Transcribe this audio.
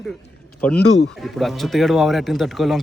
పండు. ఇప్పుడు అచ్యుత్ గడు ఓవర్ యాక్టింగ్ తట్టుకోలేం.